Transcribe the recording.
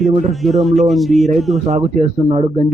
Kilometres దూరంలో ఉంది. రైతు సాగు చేస్తున్నాడు. గంజి.